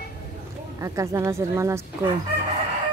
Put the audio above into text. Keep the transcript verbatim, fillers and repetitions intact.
Acá están las hermanas con...